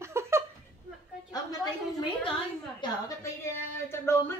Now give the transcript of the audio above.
Ông cái tí không miếng coi. Trời ơi, cái tí cho đô mới.